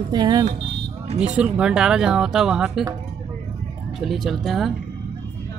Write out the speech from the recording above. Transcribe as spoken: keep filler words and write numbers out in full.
चलते हैं निःशुल्क भंडारा जहाँ होता है वहाँ पे, चलिए चलते हैं।